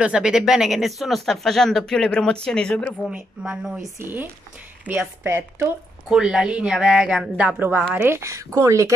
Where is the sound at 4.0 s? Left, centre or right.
Right.